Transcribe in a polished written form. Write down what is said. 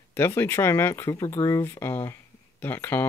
Definitely try them out. CooperGroove.com.